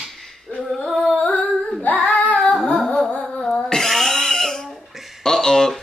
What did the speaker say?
Uh-oh.